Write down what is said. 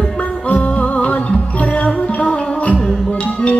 บังอ่อนเพราะต้องบุก